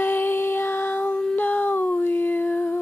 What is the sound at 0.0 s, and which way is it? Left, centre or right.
Child singing, left.